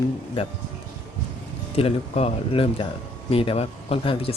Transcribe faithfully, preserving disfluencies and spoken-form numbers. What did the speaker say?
แบบ ที่ระลึกก็เริ่มจะมีแต่ว่าค่อนข้างที่จะ